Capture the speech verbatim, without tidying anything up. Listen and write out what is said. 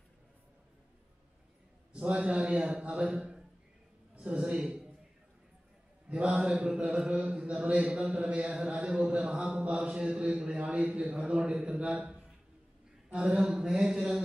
சிவாச்சாரியார் அவர் ஸ்ரீ ஸ்ரீ திவாகர குருக்கள் அவர்கள் இந்த முறை முதல் தடவையாக ராஜகோபுர மகா கும்பாபிஷேகத்தில் என்னுடைய ஆலயத்தில் கலந்து கொண்டிருக்கின்றார். அவரும் மிகச்சிறந்த.